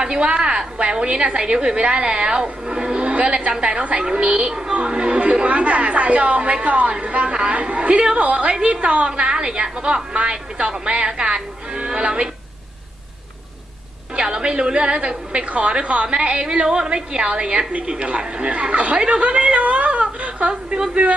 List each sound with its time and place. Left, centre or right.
0.0 s a woman's voice: right
5.5 s a woman's voice: right
7.3 s a woman's voice: right
14.2 s a woman's voice: right
20.5 s a woman's voice: right
20.9 s a woman's voice: right